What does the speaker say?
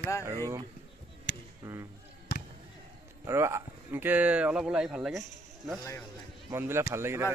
আৰু এনেকৈ অলপ ওলাই আহি ভাল লাগে ন, মনবিলাক ভাল লাগি থাকে।